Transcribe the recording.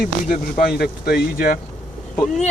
Widzę, że pani tak tutaj idzie. Nie.